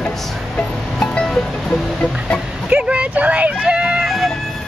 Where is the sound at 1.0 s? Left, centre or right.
Centre.